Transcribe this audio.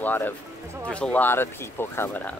There's a lot of people coming up.